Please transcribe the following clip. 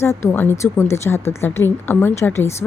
जातो आणि चुकून त्याच्या हातातला ड्रिंक अमनच्या ड्रेसवर.